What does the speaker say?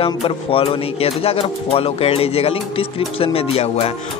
पर फॉलो नहीं किया तो जाकर फॉलो कर लीजिएगा, लिंक डिस्क्रिप्शन में दिया हुआ है।